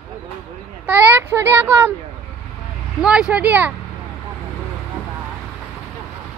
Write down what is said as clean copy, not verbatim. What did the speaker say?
তার 100 টাকা কম, 900 টাকা।